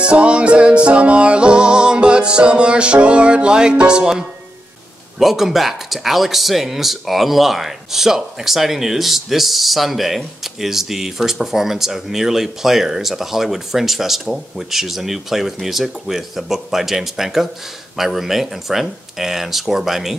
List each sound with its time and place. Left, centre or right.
0.0 s music: right
5.2 s speech: centre